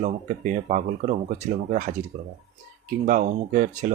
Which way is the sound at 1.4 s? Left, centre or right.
Right.